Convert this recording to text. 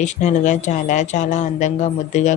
గా చాలా చాలా అందంగా ముద్దుగా.